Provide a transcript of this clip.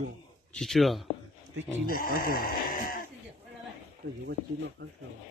Tsis tsw.